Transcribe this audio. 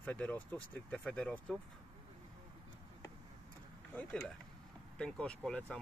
Federowców, stricte federowców. No i tyle. Ten kosz polecam.